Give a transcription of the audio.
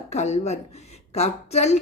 கள்வன். கற்றல்.